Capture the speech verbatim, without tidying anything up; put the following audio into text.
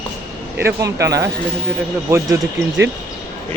এরকমটা না আসলে, কিন্তু এটা হলো বৈদ্যুতিক ইঞ্জিন।